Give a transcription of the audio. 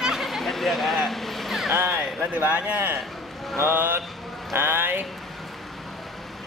Gần được à. Hai, lần thứ ba nha. 1, 2.